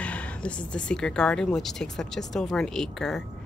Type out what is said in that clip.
This is the secret garden, which takes up just over an acre.